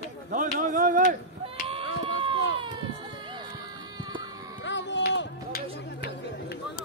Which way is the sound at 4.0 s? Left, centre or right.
Centre.